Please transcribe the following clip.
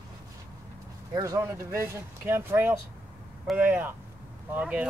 Arizona Division chemtrails, where they at? I'll get.